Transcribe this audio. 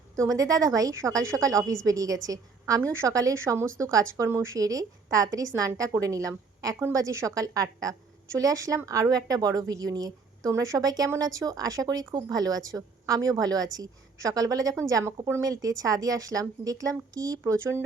তোমাদের দাদাভাই সকাল সকাল অফিস বেরিয়ে গেছে। আমিও সকালের সমস্ত কাজকর্ম সেরে তাড়াতাড়ি স্নানটা করে নিলাম। এখন বাজে সকাল 8টা। চলে আসলাম আরও একটা বড় ভিডিও নিয়ে। তোমরা সবাই কেমন আছো? আশা করি খুব ভালো আছো। আমিও ভালো আছি। সকালবেলা যখন জামা কাপড় মেলতে ছাদে আসলাম, দেখলাম কি প্রচণ্ড।